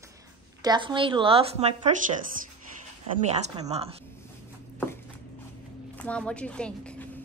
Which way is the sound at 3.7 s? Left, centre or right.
Centre.